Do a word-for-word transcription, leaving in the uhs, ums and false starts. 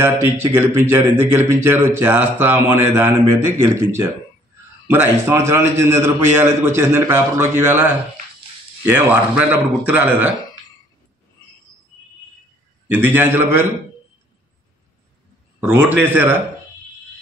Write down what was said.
Majority ఇచ్చి గెలిపించారు. ఎందుకు గెలిపించారు? చేస్తాము అనే దాని మీదే గెలిపించారు. మరి ఐదు సంవత్సరాల నుంచి నిద్రపోయాలి ఎందుకు వచ్చేసిందండి పేపర్లోకి ఈవేళ? ఏ వాటర్ ప్లాంట్ అప్పుడు గుర్తు రాలేదా? ఎందుకు చేయించలేకపోయారు? రోడ్లు వేసారా?